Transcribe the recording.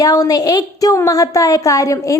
ചെയ്യാവുന്ന ഏറ്റവും മഹത്തായ കാര്യം.